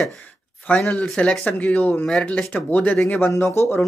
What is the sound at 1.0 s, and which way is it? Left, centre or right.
Speech, centre.